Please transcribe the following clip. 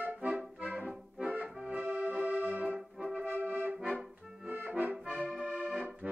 (no speech)